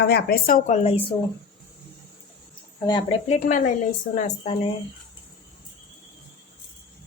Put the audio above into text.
હવે આપણે સર્વ કરી લઈશું. હવે આપણે પ્લેટમાં લઈ લઈશું નાસ્તાને.